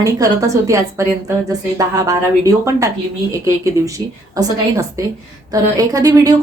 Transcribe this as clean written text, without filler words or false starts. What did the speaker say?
आणि करतच होती आजपर्यंत. जसे 10-12 व्हिडिओ पण टाकली मी एके एके दिवशी, असं काही नसते. तर एखादी व्हिडिओ.